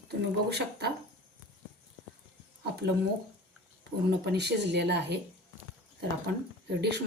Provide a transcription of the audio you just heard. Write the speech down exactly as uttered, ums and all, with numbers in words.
तुम्ही बघू शकता, आपलं मूग पूर्णपणे शिजलेलं आहे. तर आपण हे डिश.